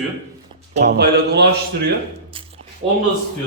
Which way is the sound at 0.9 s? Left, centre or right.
Right.